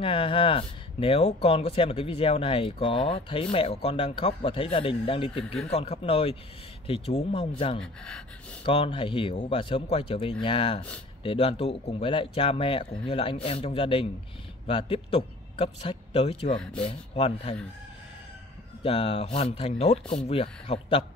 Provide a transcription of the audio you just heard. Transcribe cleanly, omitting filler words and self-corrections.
Nga ha. Nếu con có xem được cái video này, có thấy mẹ của con đang khóc và thấy gia đình đang đi tìm kiếm con khắp nơi, thì chú mong rằng con hãy hiểu và sớm quay trở về nhà để đoàn tụ cùng với lại cha mẹ cũng như là anh em trong gia đình, và tiếp tục cấp sách tới trường để hoàn thành nốt công việc học tập.